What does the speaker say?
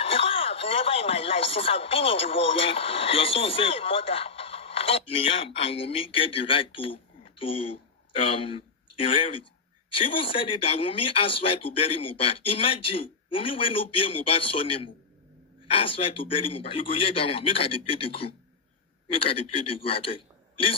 Because I have never in my life, since I've been in the world, Your son said a mother. Liam and Wunmi get the right to inherit. She even said it that Wunmi has right to bury Mohbad. Imagine, Wunmi wey no bear Mohbad surname o, has right to bury Mohbad. You go hear that one. Make I dey play the go. Make I dey play the go abeg. Listen.